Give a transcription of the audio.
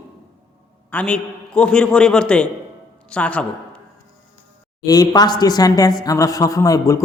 আমি কফির পরিবর্তে চা খাবো। এই পাঁচটি সেন্টেন্স আমরা সবসময় ভুল।